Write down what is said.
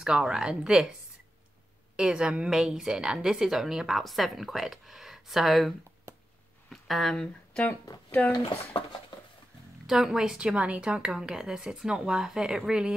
And this is amazing, and this is only about £7. So don't waste your money. Don't go and get this. It's not worth it. It really